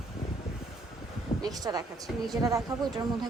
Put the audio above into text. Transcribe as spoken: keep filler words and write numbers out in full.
নেক্সটটা দেখাচ্ছি, নিজেরা দেখাবো। এটার মধ্যে।